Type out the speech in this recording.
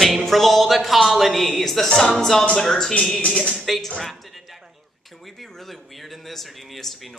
Came from all the colonies, the Sons of Liberty. They drafted a declaration. Can we be really weird in this, or do you need us to be normal?